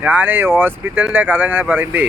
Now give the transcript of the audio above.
ഞാൻ ഈ ഹോസ്പിറ്റലിന്റെ കഥ ഇങ്ങനെ പറയുമ്പേ.